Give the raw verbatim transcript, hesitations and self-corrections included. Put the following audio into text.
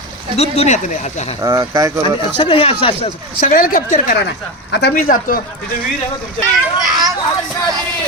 दूध दोन्ही हाताने असं हा. अं, काय करू आता? आणि सगळं हे असं असं असं. सगळ्याला कॅप्चर करा ना. आता मी जातो.